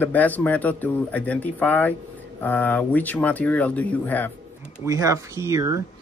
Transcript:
The best method to identify which material do you have. We have here